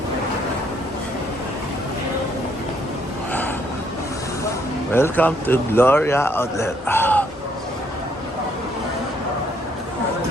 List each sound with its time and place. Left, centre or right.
4.9 s a man's voice: centre